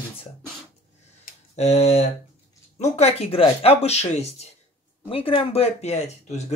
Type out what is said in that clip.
Ну, как играть? АБ6. Мы играем Б5, то есть.